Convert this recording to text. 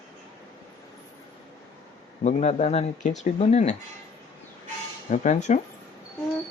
મગના દાણાની ખીચડી બને ને, હે પ્રાંશુ?